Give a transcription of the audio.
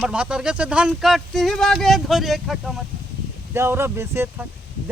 আমার ভাতার গেছে ধান কাটতে বাগে ধরে খাক, আমার দেওরা বেঁচে থাক।